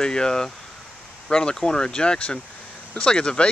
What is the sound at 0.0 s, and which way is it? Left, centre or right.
Speech, centre.